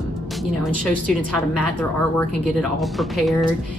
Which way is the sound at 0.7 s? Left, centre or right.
Right.